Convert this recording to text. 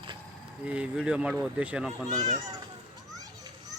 ಈ ವಿಡಿಯೋ ಮಾಡುವ ಉದ್ದೇಶ ಏನಪ್ಪ ಅಂತಂದರೆ.